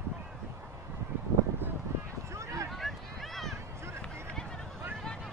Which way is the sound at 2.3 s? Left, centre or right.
Right.